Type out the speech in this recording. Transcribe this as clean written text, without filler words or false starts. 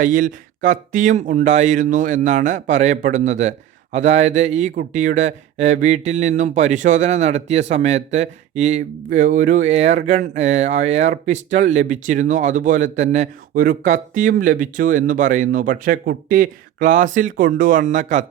കയ്യിൽ കത്തിയും ഉണ്ടായിരുന്നു എന്നാണ് പറയപ്പെടുന്നത്. അതായത് ഈ കുട്ടിയുടെ വീട്ടിൽ നിന്നും പരിശോധന നടത്തിയ സമയത്ത് ഈ ഒരു air gun, air pistol ലഭിച്ചിരുന്നു. അതുപോലെ തന്നെ ഒരു കത്തിയും ലഭിച്ചു എന്ന് പറയുന്നു. പക്ഷേ കുട്ടി ക്ലാസ്സിൽ കൊണ്ടുവന്ന